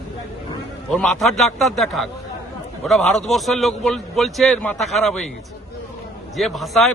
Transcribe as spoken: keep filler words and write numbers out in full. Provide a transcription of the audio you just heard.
ওর মাথার ডাক্তার দেখাক। ওটা ভারতবর্ষের লোক বল- বলছে এর মাথা খারাপ হয়ে গেছে। যে ভাষায়।